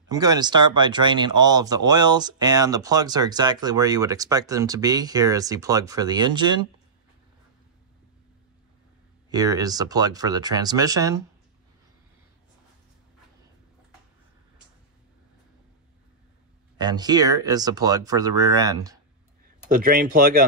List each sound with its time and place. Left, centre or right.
0.1 s speech: centre
9.3 s speech: centre
16.8 s speech: centre
19.7 s speech: right